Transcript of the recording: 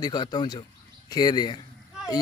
दिखाता हूँ जो खेल रहे हैं।